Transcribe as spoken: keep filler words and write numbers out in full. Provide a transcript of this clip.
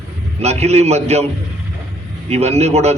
నకిలీ మద్యం ఇవన్నీ కూడా.